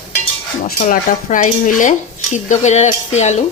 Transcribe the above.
মশলাটা ফ্রাই হইলে সিদ্ধ করে রাখছি আলু।